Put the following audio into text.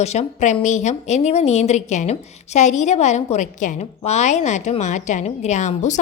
പ്രമേഹം എന്നിവ നിയന്ത്രിക്കാനും ശരീരഭാരം കുറയ്ക്കാനും വായനാറ്റം മാറ്റാനും ഗ്രാമ്പു.